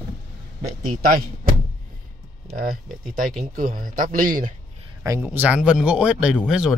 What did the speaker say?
Bệ tì tay. Đây, bệ tì tay cánh cửa, táp ly này. Anh cũng dán vân gỗ hết, đầy đủ hết rồi.